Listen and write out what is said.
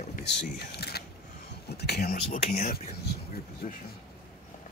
Can't really see what the camera's looking at because it's in a weird position.